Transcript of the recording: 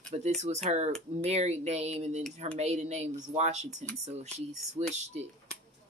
But this was her married name, and then her maiden name was Washington, so she switched it.